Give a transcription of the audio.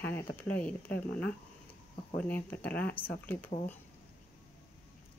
န့ၣ်တဖျၢၣ်အံၤတဖျၢၣ်မ့ၢ်နီၤ. အဃိန့ၣ် ပသရၣ်စီၤခရံာ်ဖိ